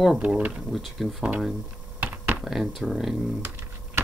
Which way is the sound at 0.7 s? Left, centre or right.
Centre.